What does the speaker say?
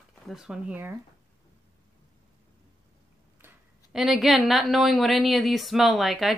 This one here. And again, not knowing what any of these smell like, I